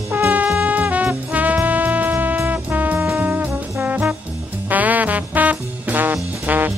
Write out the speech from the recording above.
(no speech)